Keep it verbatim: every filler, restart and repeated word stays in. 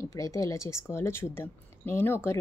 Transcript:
ఇప్పుడైతే ఎలా చేసుకోవాలో చూద్దాం. నేను ఒక